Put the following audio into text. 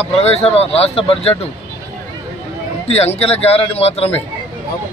ప్రవేశ రాష్ట్ర బడ్జెట్ ఉట్టి అంకెల గ్యారెంటీ మాత్రమే.